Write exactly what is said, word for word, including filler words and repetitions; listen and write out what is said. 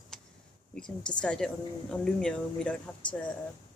We can disguise it on, on Loomio and we don't have to.